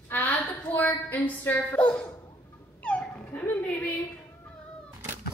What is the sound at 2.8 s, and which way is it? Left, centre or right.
Dog, centre.